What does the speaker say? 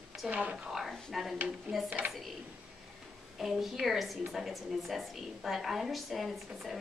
to have a car, not a necessity. And here it seems like it's a necessity, but I understand it's because